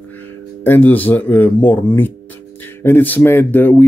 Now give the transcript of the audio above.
And is more neat. And it's made with